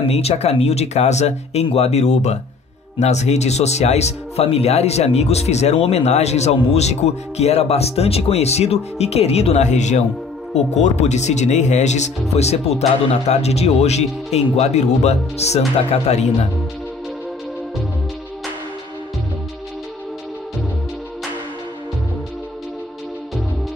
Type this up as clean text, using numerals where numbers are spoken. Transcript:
A caminho de casa em Guabiruba. Nas redes sociais, familiares e amigos fizeram homenagens ao músico que era bastante conhecido e querido na região. O corpo de Sidney Regis foi sepultado na tarde de hoje em Guabiruba, Santa Catarina.